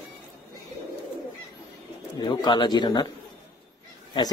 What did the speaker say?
देखो काला जीरा नर। ऐसे।